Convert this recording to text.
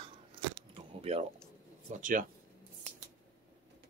ご褒美やろう。こっちや。